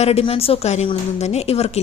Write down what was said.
വേറെ ഡിമാൻഡ്സോ കാര്യങ്ങളൊന്നും തന്നെ ഇവർക്കില്ല.